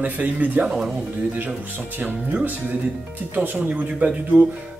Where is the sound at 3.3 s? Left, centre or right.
Right.